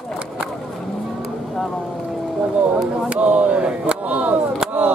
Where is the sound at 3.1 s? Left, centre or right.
Right.